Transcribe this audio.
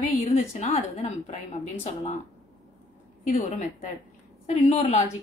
இருந்துச்சுன்னா அது வந்து நம்ம ப்ரைம் அப்படின்னு சொல்லலாம். இது ஒரு மெத்தட். சார் இன்னொரு லாஜிக்.